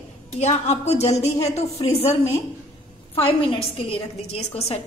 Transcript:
या आपको जल्दी है तो फ्रीजर में 5 मिनट्स के लिए रख दीजिए इसको सेट।